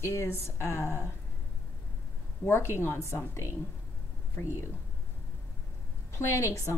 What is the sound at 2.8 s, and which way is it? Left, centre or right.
Speech, left.